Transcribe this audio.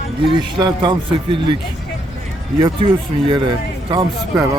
Girişler tam sefillik. Yatıyorsun yere. Tam siper.